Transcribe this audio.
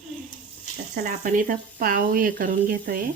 तर चला, आपण इथं पाव हे करून घेतोय.